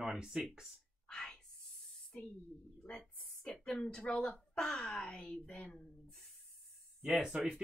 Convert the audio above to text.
96. I see. Let's get them to roll a 5 then. Yeah, so if